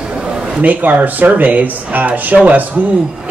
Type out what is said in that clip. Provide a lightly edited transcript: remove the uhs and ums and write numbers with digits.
Make our surveys show us who